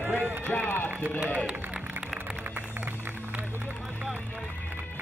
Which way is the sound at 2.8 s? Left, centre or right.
Right.